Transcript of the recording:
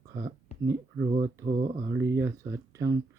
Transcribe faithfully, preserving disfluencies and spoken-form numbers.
ขะนิโรโธ อริยสัจจัง